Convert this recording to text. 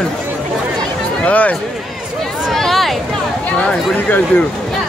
Hi. Hi. Hi, what do you guys do?